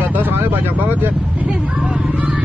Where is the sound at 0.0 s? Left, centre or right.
Right.